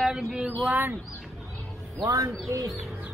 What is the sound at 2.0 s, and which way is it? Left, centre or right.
Speech, right.